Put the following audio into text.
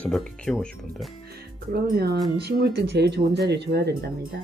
몇 개 키우고 싶은데? 그러면 식물등 제일 좋은 자리를 줘야 된답니다.